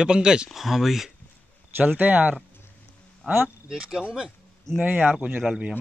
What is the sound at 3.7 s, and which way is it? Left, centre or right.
Speech, centre.